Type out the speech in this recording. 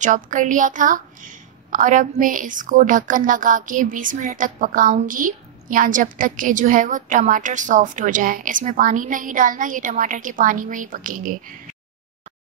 Chop कर लिया था और अब मैं इसको ढक्कन लगा के 20 मिनट तक पकाऊंगी, या जब तक कि जो है वो टमाटर सॉफ्ट हो जाए। इसमें पानी नहीं डालना, ये टमाटर के पानी में ही पकेंगे।